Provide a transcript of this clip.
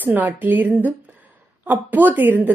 நாட்டிலிருந்தும் அப்போது இருந்த